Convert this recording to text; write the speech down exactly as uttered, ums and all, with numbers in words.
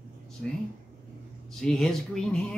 See? See his green hair?